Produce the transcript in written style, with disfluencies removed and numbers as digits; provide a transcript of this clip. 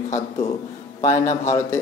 খাদ্য পায় না ভারতে।